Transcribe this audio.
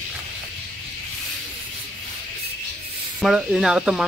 നമ്മൾ ഇതിനകത്ത്.